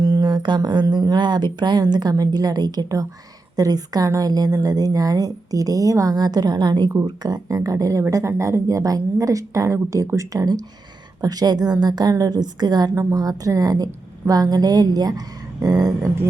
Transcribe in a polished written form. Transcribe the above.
നിങ്ങളെ അഭിപ്രായം ഒന്ന് കമൻറ്റിൽ അറിയിക്കട്ടോ, ഇത് റിസ്ക് ആണോ അല്ലേ എന്നുള്ളത്. ഞാൻ തീരെ വാങ്ങാത്ത ഒരാളാണ് ഈ കൂർക്ക. ഞാൻ കടയിൽ എവിടെ കണ്ടാലും എനിക്ക് ഭയങ്കര ഇഷ്ടമാണ്, കുട്ടികൾക്കും ഇഷ്ടമാണ്. പക്ഷേ ഇത് നന്നാക്കാനുള്ള റിസ്ക് കാരണം മാത്രം ഞാൻ വാങ്ങലേ ഇല്ല.